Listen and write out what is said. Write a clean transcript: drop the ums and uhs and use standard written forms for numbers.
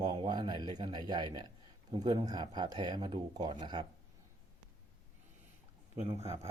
มองว่าอันไหนเล็กอันไหนใหญ่เนี่ยเพื่อนๆต้องหาพระแท้มาดูก่อนนะครับ เพื่อนต้องหาพระ